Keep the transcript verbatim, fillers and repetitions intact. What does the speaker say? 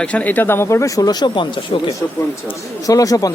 Collection, এটা দামও পড়বে ষোলোশো পঞ্চাশ। ওকে, ষোলোশো পঞ্চাশ। ষোলোশো পঞ্চাশ।